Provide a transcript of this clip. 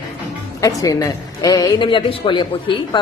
Έτσι είναι. Είναι μια δύσκολη εποχή.